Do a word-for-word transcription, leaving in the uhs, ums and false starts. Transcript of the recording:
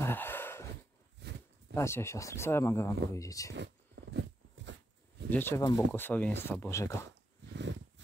Bracia, siostry, co ja mogę wam powiedzieć? Życzę wam błogosławieństwa Bożego.